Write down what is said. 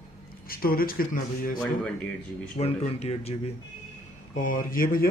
Storage कितना भैया इसका? 128 GB। 128 GB। और ये भैया?